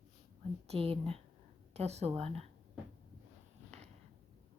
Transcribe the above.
คนจีนนะ เจ้าสัวนะ